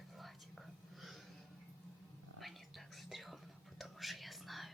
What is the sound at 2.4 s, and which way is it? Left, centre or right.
Whispering, centre.